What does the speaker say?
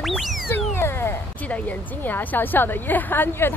星耶！记得眼睛也要笑笑的，越憨越。